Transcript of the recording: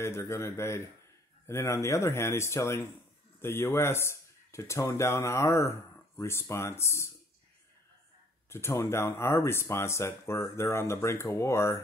They're going to invade. And then on the other hand, he's telling the U.S. to tone down our response, that they're on the brink of war.